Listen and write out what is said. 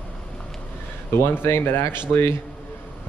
The one thing that actually,